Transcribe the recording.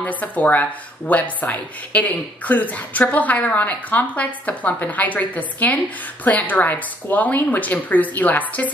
The Sephora website. It includes triple hyaluronic complex to plump and hydrate the skin, plant-derived squalene, which improves elasticity.